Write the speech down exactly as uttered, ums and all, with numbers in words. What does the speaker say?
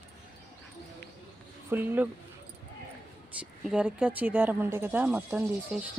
Full గరిక చీదారం ఉండే కదా, మొత్తం తీసేసిన.